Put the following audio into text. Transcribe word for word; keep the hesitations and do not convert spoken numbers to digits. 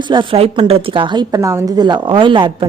Cauliflower fry பண்ணுறதுக்காக இப்போ நான் வந்து இதில் ஆயில் ஆட் பண்ண.